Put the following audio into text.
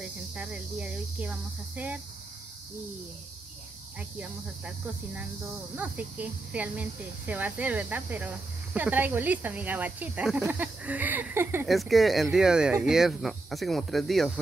Presentar el día de hoy qué vamos a hacer y aquí vamos a estar cocinando, no sé qué realmente se va a hacer, ¿verdad? Pero yo traigo lista mi gabachita. Es que el día de ayer, no, hace como 3 días fue.